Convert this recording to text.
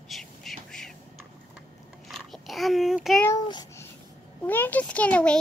Girls, we're just gonna wait.